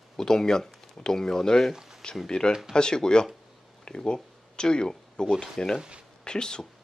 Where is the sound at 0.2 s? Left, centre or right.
Centre.